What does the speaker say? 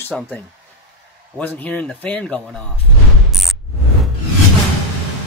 Something. I wasn't hearing the fan going off.